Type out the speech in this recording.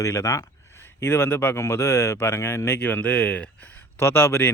பகுதியில் தான். இது வந்து பார்க்கும்போது பாருங்கள், இன்றைக்கி வந்து தோத்தாபுரி.